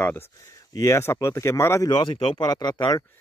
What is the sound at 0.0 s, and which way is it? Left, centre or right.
Speech, left.